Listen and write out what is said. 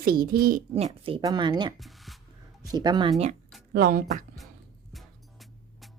สีที่เนี่ยสีประมาณเนี้ย สีประมาณเนี้ยลองปัก